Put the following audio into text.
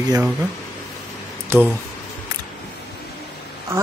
गया होगा। तो।